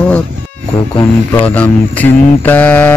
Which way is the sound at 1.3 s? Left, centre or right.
Centre.